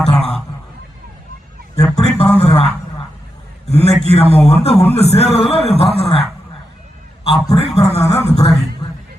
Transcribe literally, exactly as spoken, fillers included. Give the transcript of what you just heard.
மாட்டானா, எப்படி பிறந்துடுறான். இன்னைக்கு நம்ம வந்து ஒண்ணு சேர்றதுல இவன் பிறந்துடுறான் அப்படின்னு பிறந்தான் அந்த பிறவி.